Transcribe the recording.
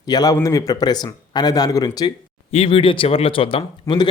ఎలా ఉంది మీ ప్రిపరేషన్ అనే దాని గురించి ఈ వీడియో చివరిలో చూద్దాం. ముందుగా.